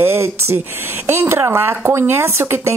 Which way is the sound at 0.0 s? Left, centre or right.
Right.